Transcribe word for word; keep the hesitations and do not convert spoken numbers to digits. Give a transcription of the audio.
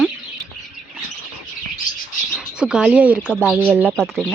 So காலியாக இருக்க பேக்குகள்லாம் பார்த்துட்டிங்கன்னா.